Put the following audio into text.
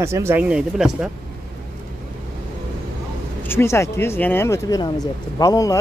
Ham zanglaydi, bilasizlar. 3800 yana ham o'tib beramiz deyapti. Balonlar.